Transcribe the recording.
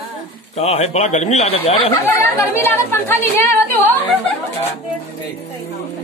का है, बड़ा गर्मी लागत यार। अरे यार, गर्मी लागत, पंखा नहीं है होती हो।